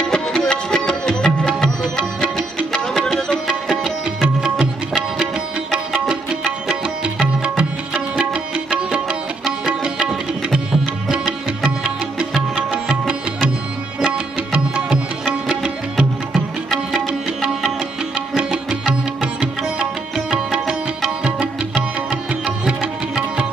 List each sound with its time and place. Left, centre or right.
0.0 s music: centre
3.1 s music: centre
3.7 s music: right